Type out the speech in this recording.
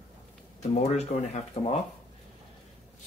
The motor is going to have to come off.